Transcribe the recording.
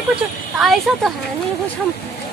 कुछ ऐसा तो है नहीं कुछ हम।